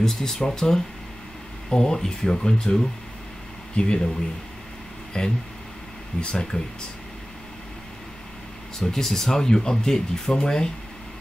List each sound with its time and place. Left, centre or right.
0.0 s speech: centre
5.1 s speech: left
6.5 s speech: left
8.7 s speech: centre